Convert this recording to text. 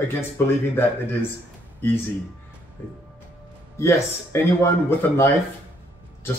Against believing that it is easy. Yes, anyone with a knife, just